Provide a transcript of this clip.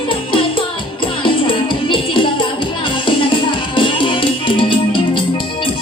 สายปานค่ะจากคุณพี่จินตราพิลานะคะ